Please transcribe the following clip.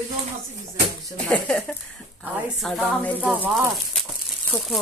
Olması güzel. Ay standı da var. Çok.